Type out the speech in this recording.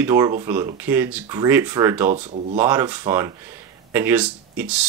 Adorable for little kids, great for adults, a lot of fun, and just, it's